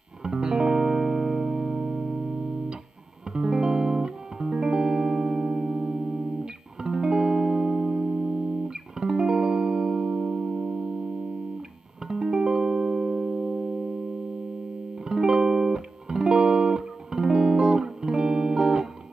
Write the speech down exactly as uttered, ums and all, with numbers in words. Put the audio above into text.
(no speech)